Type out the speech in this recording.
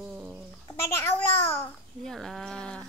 Kepada Allah. Iyalah.